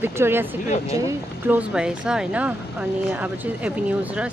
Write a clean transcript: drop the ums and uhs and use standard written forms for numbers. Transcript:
Victoria secrete चाहिँ close भएछ होइन, अनि अब चाहिँ एभिन्युज र।